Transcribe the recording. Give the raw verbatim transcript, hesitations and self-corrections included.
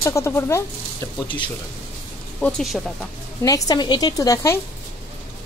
কত পড়বে? এটা পঁচিশশো টাকা। পঁচিশশো টাকা। নেক্সট আমি এটা একটু দেখাই।